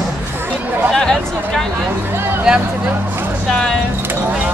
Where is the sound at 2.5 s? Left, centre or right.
Centre.